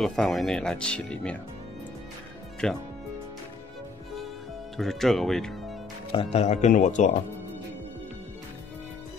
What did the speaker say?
这个范围内来起立面，这样就是这个位置。来，大家跟着我做啊。